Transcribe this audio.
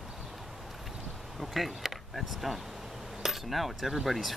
Okay, that's done. So now it's everybody's